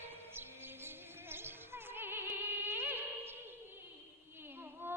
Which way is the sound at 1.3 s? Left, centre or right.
Right.